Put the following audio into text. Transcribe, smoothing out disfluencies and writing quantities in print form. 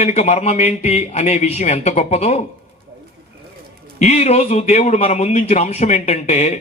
వెనుక మర్మం ఏంటి అనే విషయం ఎంత గొప్పదో, ఈ రోజు దేవుడు మన ముందుంచిన అంశం ఏంటంటే,